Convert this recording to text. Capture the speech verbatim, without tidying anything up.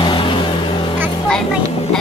Alcohol.